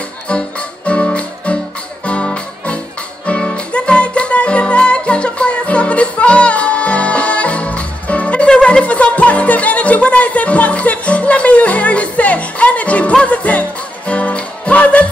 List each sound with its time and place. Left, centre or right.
0.3 s music: left